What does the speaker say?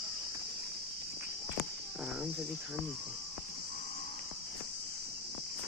आराम से दिखा नहीं तो।